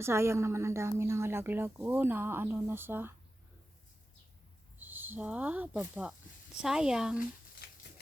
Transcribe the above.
Sayang naman, ang dami ng alaglag. Oh, na ano na sa baba. Sayang.